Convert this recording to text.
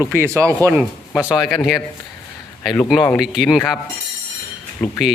ลูกพี่สองคนมาซอยกันเฮ็ด ให้ลูกน้องได้กินครับ ลูกพี่